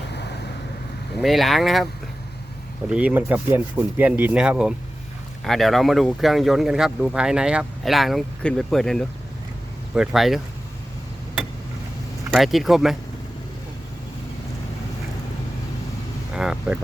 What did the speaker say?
ยังไม่ได้ล้างนะครับ พอดีมันก็เปลี่ยนฝุ่นเปลี่ยนดินนะครับผม เดี๋ยวเรามาดูเครื่องยนต์กันครับ ดูภายในครับไอ้ล่างต้องขึ้นไปเปิดนั่นดู เปิดไฟดู ไฟติดครบไหม เปิด